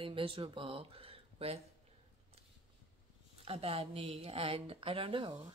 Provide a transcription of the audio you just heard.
Miserable with a bad knee, and I don't know.